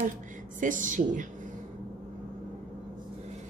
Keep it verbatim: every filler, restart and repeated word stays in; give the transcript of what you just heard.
cestinha.